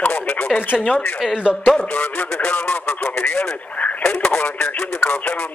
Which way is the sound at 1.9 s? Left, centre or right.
Left.